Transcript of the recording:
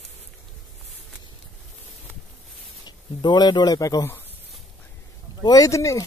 डोले डोले पैको वो इतनी।